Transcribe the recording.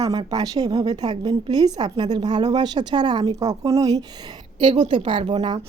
আমার পাশে এভাবে থাকবেন প্লিজ। আপনাদের ভালোবাসা ছাড়া আমি কখনোই এগোতে পারবো না।